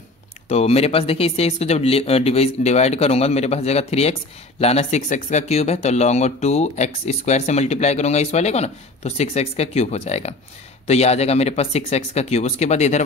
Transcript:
तो मेरे पास देखिए इससे इसको जब डिवाइड करूंगा तो मेरे पास जाएगा 3x, लाना 6x का क्यूब है तो लॉन्ग और 2x square से मल्टीप्लाई करूंगा इस वाले को ना, तो 6x का क्यूब हो जाएगा। तो ये आ जाएगा मेरे पास 6x का क्यूब। उसके बाद इधर।